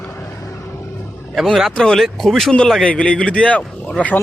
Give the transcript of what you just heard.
এবং রাত্রে হলে খুবই সুন্দর লাগে এগুলি দিয়ে।